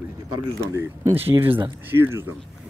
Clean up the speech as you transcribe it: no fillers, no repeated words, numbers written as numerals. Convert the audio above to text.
Para cüzdan değil. Şiir cüzdanı. Şiir cüzdanı.